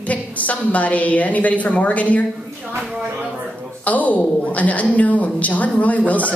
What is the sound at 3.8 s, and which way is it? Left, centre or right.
A woman's voice, left.